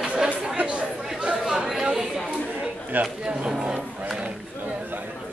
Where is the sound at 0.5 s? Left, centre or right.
Right.